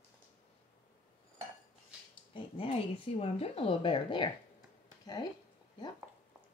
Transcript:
Okay, now you can see what I'm doing a little better there. Okay, yep.